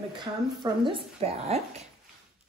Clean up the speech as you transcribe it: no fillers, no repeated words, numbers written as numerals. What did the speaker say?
I'm gonna come from this back.